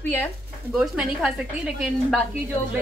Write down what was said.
भी है, गोश्त मैं नहीं खा सकती, लेकिन बाकी जो।